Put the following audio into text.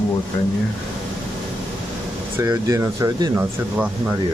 Вот они. Це отдельно, а це два нарізки.